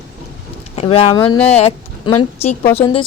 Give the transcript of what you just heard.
এবার আমার না এক মানে চিক পছন্দ।